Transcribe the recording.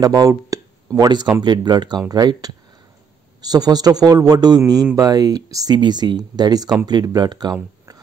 About what is complete blood count, right? So first of all, what do we mean by CBC, that is complete blood count?